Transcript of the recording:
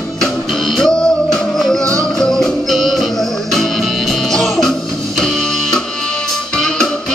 No, I'm no good. Oh!